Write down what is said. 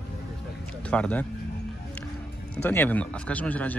Twarde. No to nie wiem, no, a w każdym razie.